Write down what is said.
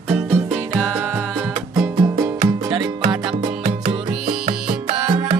Tentu tidak. Daripada ku mencuri barang.